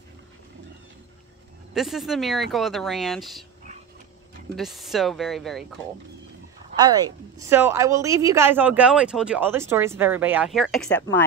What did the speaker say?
This is the miracle of the ranch. Just so very, very cool. All right, so I will leave you guys all go. I told you all the stories of everybody out here except my